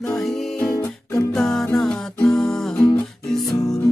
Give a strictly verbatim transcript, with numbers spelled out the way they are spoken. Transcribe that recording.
Na hi katana na.